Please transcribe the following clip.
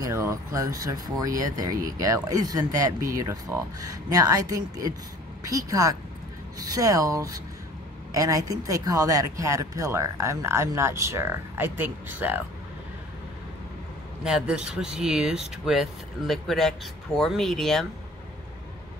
Get a little closer for you. There you go. Isn't that beautiful? Now, I think it's peacock cells, and I think they call that a caterpillar. I'm not sure. I think so. Now, this was used with Liquitex Pour Medium.